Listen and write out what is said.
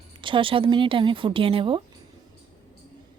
6-7 minute আমি ফুটিয়ে নেব।